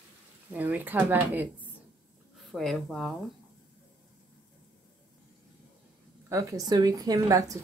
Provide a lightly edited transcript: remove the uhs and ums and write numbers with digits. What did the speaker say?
Then we cover it for a while. Okay, so we came back to